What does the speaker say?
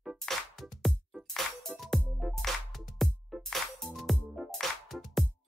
(no speech)